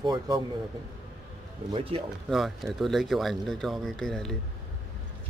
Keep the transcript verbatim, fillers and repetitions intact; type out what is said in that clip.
Phôi không là cũng mười mấy triệu. Rồi, để tôi lấy kiểu ảnh tôi cho cái cây này lên.